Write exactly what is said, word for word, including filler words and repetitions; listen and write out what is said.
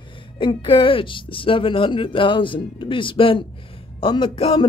Encouraged the seven hundred thousand to be spent on the common.